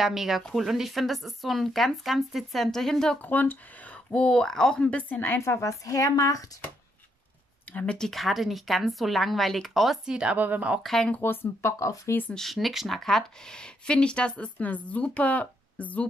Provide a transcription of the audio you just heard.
Mega cool. Und ich finde, das ist so ein ganz, ganz dezenter Hintergrund, wo auch ein bisschen einfach was hermacht, damit die Karte nicht ganz so langweilig aussieht. Aber wenn man auch keinen großen Bock auf riesen Schnickschnack hat, finde ich, das ist eine super, super